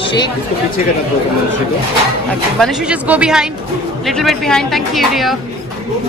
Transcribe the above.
Shake. इसको पीछे करना थोड़ा सा मनुष्य को। Okay, Manushi, just go behind, little bit behind. Thank you, dear.